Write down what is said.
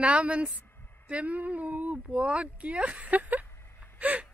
Namens Dimmuborgir.